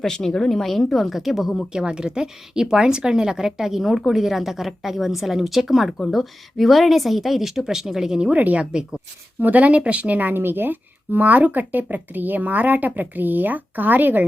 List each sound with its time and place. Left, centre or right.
0.0 s a woman's voice: centre
1.7 s a woman's voice: right
8.4 s speech: right
10.2 s speech: right